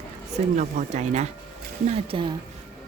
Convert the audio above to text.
ซึ่งเราพอใจนะ น่าจะ